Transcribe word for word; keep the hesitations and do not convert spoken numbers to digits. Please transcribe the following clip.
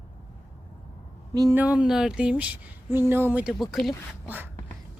Minnam neredeymiş? Minnama da bakalım. Ah.